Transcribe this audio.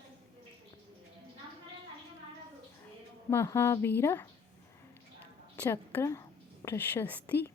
ಮಹಾವೀರ ಚಕ್ರ ಪ್ರಶಸ್ತಿ.